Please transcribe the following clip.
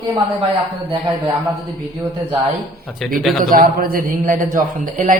মানে ভাই আপনাদের দেখাই ভাই, আমরা যদি ভিডিওতে যাই, ভিডিওতে যাওয়ার পরে যে রিং লাইটের যে অপশন, এই লাইট।